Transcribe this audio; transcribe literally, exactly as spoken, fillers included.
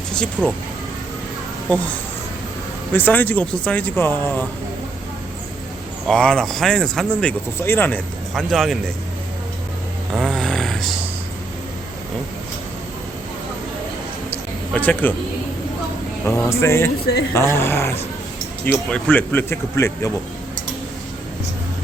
칠십 퍼센트. 어, 왜 사이즈가 없어, 사이즈가. 아, 나 하얀색 샀는데 이거 또 세일하네. 또 환장하겠네. 아씨. 어? 빨리 체크. 어, 세일. 아, 이거 빨리 black, black 체크, black 여보.